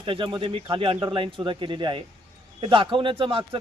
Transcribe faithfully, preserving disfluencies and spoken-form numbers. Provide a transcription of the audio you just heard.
त्याच्यामध्ये मी खाली अंडरलाईनसुद्धा केलेली आहे. हे दाखवण्याचं मागचं.